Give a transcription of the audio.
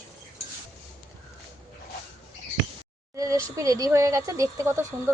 Recipe ready হয়ে গেছে, দেখতে কত সুন্দর।